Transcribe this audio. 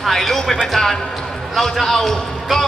ถ่ายรูปไปประจาน เราจะเอากล้อง